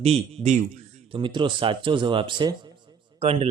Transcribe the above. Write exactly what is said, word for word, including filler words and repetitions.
D Diu. તો મિત્રો, સાચો જવાબ છે કંડલા.